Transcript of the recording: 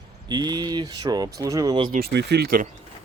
І що, обслужили воздушный фільтр.